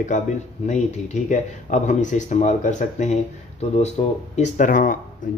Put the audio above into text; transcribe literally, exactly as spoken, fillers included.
काबिल नहीं थी, ठीक है। अब हम इसे इस्तेमाल कर सकते हैं। तो दोस्तों इस तरह।